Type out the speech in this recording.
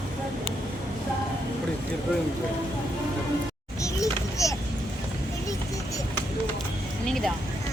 இனிக்குதா?